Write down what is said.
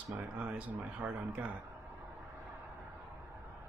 My eyes and my heart on God.